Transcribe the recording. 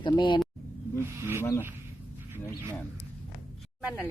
ก็แม่น ดูสีมันน่ะ เนี่ยแม่น มันน่ะ